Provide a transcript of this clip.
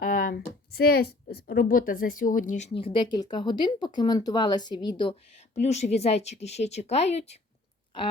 Це робота за сьогоднішніх декілька годин, поки монтувалося відео, плюшеві зайчики ще чекають.